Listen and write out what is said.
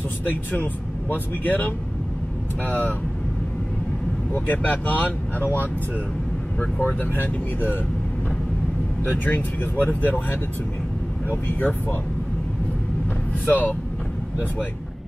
So stay tuned. Once we get them, we'll get back on. I don't want to record them handing me the drinks because what if they don't hand it to me? It'll be your fault. So let's wait.